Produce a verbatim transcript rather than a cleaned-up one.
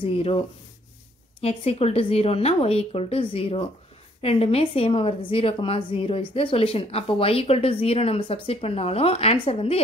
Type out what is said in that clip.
Zero. X equal to ஜீரோன்னா Y equal to zero. ரெண்டுமே சேமாக வருது. Zero comma zero is the solution. அப்போ Y equal to zero நம்ம substitute பண்ணாலும் answer வந்து.